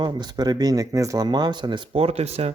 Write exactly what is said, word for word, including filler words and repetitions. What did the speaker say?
Безперебійник не зламався, не спортився.